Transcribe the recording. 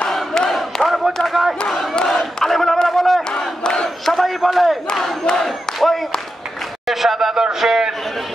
সর্ব জায়গায় আলেম ওলামারা বলে, সবাই বলে ওই আদর্শের।